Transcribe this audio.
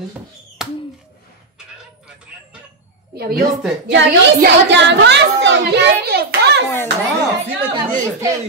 Ya vio. ¿Viste? Ya viste, ya viste, ya viste. No, sí me tenía.